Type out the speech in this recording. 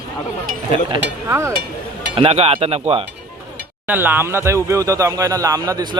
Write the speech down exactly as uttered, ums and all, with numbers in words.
नका आता नको हा. लांब ना थंय उभे होतो तो आमका ना लांब ना दिसला.